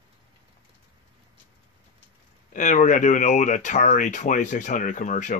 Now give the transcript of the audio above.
And we're going to do an old Atari 2600 commercial.